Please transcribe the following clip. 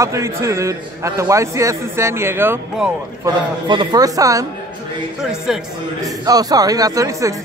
Top 32, dude, at the YCS in San Diego. Whoa. For the first time. 36. Oh, sorry, he got 36.